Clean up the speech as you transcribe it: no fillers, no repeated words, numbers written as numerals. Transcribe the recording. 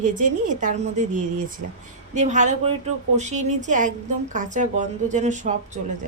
ভেজে নিয়ে তার মধ্যে দিয়ে দিয়েছিলাম। দিয়ে ভালো করে একটু কষিয়ে নিয়েছি, একদম কাঁচা গন্ধ যেন সব চলে যায়।